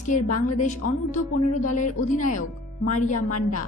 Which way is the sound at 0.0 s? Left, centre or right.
Centre.